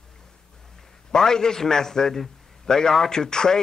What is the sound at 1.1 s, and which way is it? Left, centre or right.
A man's voice, left.